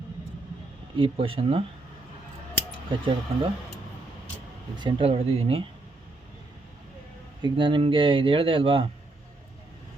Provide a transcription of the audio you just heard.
ಈ ಪೋರ್ಷನ್ನ ಕಚ್ಚಿ ಹೊಡ್ಕೊಂಡು ಈಗ ಸೆಂಟ್ರಲ್ಲಿ ಹೊಡೆದಿದ್ದೀನಿ. ಈಗ ನಾನು ನಿಮಗೆ ಇದು ಹೇಳಿದೆ ಅಲ್ವಾ?